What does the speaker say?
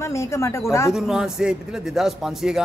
මේක මට ගොඩාක් බුදුන් වහන්සේ ඉපදිලා 2500.